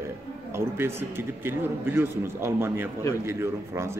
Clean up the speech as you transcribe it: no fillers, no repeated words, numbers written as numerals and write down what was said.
Avrupa'ya sık gidip geliyorum. Biliyorsunuz Almanya falan geliyorum, Fransa.